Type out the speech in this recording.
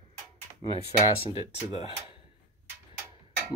And I fastened it to the